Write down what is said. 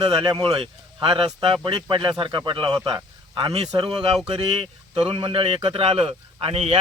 झाल्यामुळे हा रस्ता पडीत पडल्यासारखा पडला होता. आम्ही सर्व गावकरी तरुण मंडळ एकत्र आलं आणि या.